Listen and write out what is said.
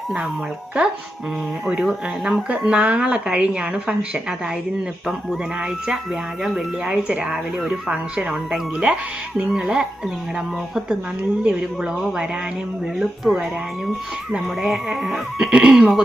നമുക്ക് നാളെ കഴിഞ്ഞാണ് ഫങ്ഷൻ. അതായത് ഇന്നിപ്പം ബുധനാഴ്ച, വ്യാഴം, വെള്ളിയാഴ്ച രാവിലെ ഒരു ഫങ്ഷൻ ഉണ്ടെങ്കിൽ നിങ്ങൾ നിങ്ങളുടെ മുഖത്ത് നല്ലൊരു ഗ്ലോ വരാനും വെളുപ്പ് വരാനും നമ്മുടെ മുഖത്ത്.